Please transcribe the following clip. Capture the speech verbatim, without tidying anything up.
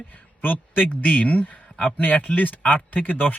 প্রত্যেক দিন আপনি অ্যাটলিস্ট আট থেকে দশ।